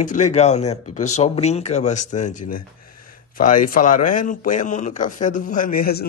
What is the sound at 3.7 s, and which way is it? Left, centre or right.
Speech, left.